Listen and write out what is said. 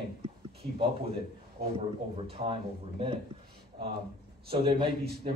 keep up with it over time, over a minute. So there may be